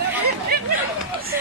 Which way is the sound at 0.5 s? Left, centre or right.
Right.